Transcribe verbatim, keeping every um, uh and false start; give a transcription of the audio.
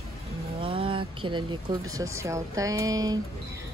Vamos lá, aquele ali, Clube Social tem.